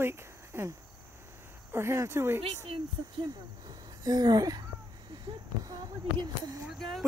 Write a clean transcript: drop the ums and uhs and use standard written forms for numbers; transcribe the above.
Week and or here in 2 weeks. Week in September. Yeah, right. We should probably be getting some more goats.